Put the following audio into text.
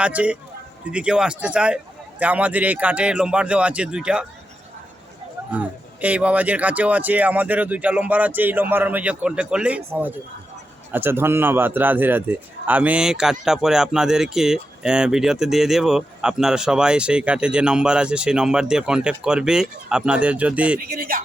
আছে, যদি কেউ আসতে চায় তা আমাদের এই কাঠে লম্বার দেওয়া আছে দুইটা। এই বাবাজির কাছেও আছে, আমাদেরও দুইটা লম্বার আছে। এই লম্বারের মধ্যে কন্ট্যাক্ট করলেই পাওয়া যাবে। আচ্ছা, ধন্যবাদ, রাধে রাধে। আমি কার্ডটা পরে আপনাদেরকে ভিডিওতে দিয়ে দেব। আপনারা সবাই সেই কার্ডে যে নম্বর আছে সেই নম্বর দিয়ে কন্ট্যাক্ট করবে। আপনাদের যদি।